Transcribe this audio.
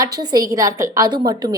செய்கிறார்கள். அது மட்டும்.